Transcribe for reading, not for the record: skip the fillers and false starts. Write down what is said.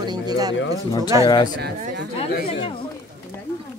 Muchas gracias.